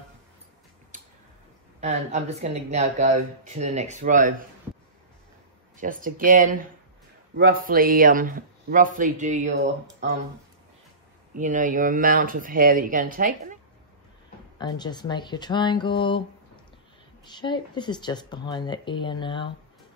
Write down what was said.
And I'm just going to now go to the next row. Just again, roughly do your, you know, your amount of hair that you're going to take. And just make your triangle shape. This is just behind the ear now.